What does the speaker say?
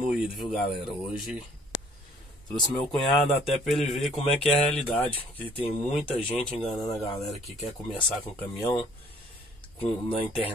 Moído, viu, galera? Hoje trouxe meu cunhado até pra ele ver como é que é a realidade. Que tem muita gente enganando a galera que quer começar com caminhão na internet.